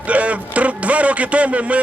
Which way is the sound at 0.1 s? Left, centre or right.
Right.